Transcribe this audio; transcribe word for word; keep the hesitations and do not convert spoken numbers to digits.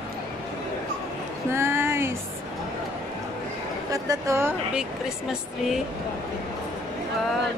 Nice. Look at that, oh. Big Christmas tree. Wow.